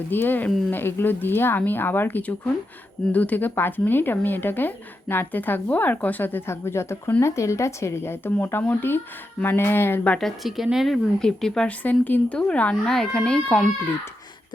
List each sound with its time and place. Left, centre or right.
0.1 s speech: left
6.5 s speech: left
10.2 s a woman's voice: centre
11.8 s speech: left
12.4 s speech: centre
12.9 s speech: centre